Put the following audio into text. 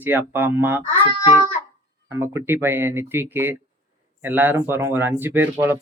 அப்பா, அம்மா, சித்தி, நம்ம குட்டி பையன் நித்விக்கு எல்லாரும் போகிறோம். ஒரு 5 பேர் போல்.